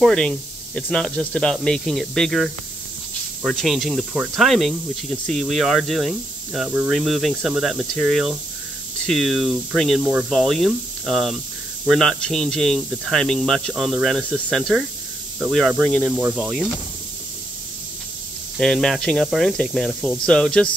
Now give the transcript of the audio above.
Porting, it's not just about making it bigger or changing the port timing, which you can see we are doing. We're removing some of that material to bring in more volume. We're not changing the timing much on the Renesis center, but we are bringing in more volume and matching up our intake manifold. So just